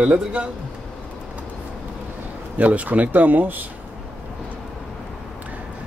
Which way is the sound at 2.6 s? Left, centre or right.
Right.